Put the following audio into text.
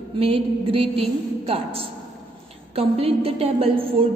Made greeting cards. Complete the table for.